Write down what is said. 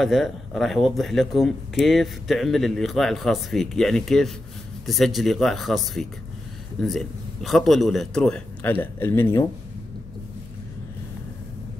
هذا راح أوضح لكم كيف تعمل الايقاع الخاص فيك، يعني كيف تسجل إيقاع خاص فيك. انزين، الخطوة الأولى تروح على المنيو.